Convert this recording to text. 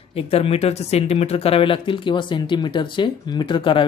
एकतर मीटरचे सेंटीमीटर करावे लागतील किंवा सेंटीमीटरचे मीटर करावे.